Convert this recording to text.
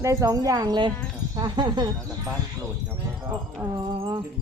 ได้สองอย่างเลยค่ะ มาจากบ้านกรูดครับแล้วก็ อ๋อ ขึ้น